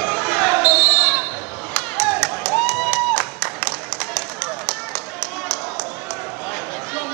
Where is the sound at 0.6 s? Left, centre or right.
Centre.